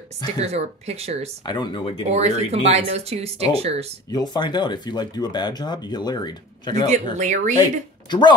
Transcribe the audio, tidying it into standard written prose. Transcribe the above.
Stickers or pictures. I don't know what getting Or if you combine those two, stickers. Oh, you'll find out. If you like do a bad job, you get Larried. Check it out. You get Larried? Hey, Jerome!